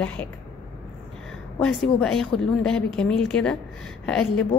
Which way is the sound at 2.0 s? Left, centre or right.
Centre.